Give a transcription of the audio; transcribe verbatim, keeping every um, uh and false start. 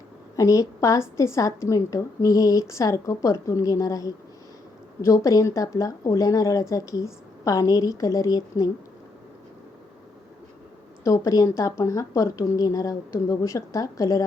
आणि एक पाच ते सात मिनटं मी हे एकसारखं परतून घेणार आहे. जोपर्यंत आपला ओल्या नारळाचा किस पानेरी कलर येत नाही तोपर्यंत आपण हा परतून घेणार आहोत. तुम्ही बघू शकता कलर.